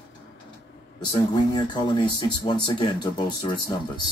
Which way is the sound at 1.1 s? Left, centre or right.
Centre.